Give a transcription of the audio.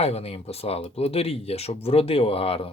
Вони їм послали, плодоріддя, щоб вродило гарно.